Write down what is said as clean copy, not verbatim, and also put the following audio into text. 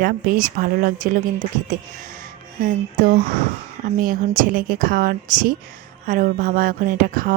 বেশ ভালো লাগছিলো কিন্তু খেতে। তো আমি এখন ছেলেকে খাওয়াচ্ছি আর ওর বাবা এখন এটা খাওয়া।